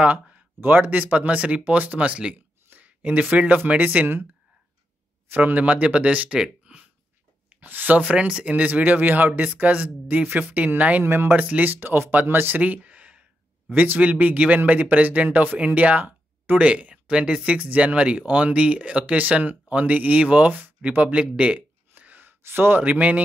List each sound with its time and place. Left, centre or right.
0.0 s a sound: right
0.6 s speech: right
2.3 s speech: right
5.3 s speech: right
6.4 s a sound: right
7.4 s speech: right
8.0 s speech: right
11.1 s speech: right
11.3 s speech: right
21.0 s a sound: right
22.8 s speech: right